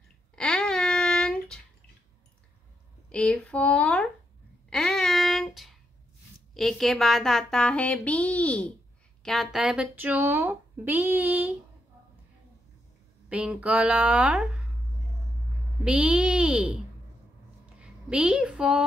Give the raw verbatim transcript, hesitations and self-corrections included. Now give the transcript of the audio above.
Ant. A for ant. A के बाद आता है बी। क्या आता है बच्चों? B. Pink colour, B. B for.